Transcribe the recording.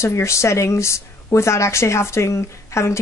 Of your settings without actually having to.